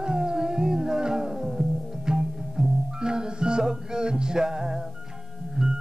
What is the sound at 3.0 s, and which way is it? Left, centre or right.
Music, centre.